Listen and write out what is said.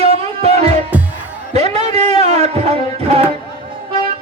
অন্তরে প্রেমের আকাঙ্ক্ষা।